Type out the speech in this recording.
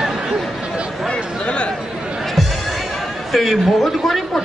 ତୁଇ ବହୁତ ଗରିବ।